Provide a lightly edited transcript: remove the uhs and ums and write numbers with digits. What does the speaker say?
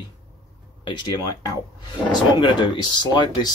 HDMI out. So what I'm going to do is slide this